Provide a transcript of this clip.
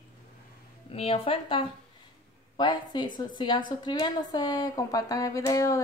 Mi oferta. Pues sigan suscribiéndose, compartan el video.